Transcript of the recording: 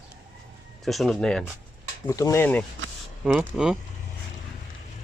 Susunod na yan. Gutom na yan eh. Hmm? Hmm?